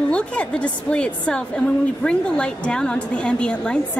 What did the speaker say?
Look at the display itself, and when we bring the light down onto the ambient light